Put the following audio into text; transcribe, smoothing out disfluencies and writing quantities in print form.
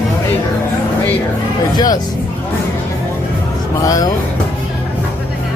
Later. Hey, Jess. Smile.